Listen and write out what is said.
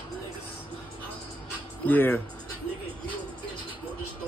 Yeah.